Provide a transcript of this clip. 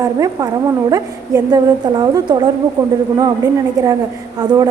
எல்லாருமே பரமனோட எந்த விதத்திலாவது தொடர்பு கொண்டிருக்கணும் அப்படின்னு நினைக்கிறாங்க. அதோட.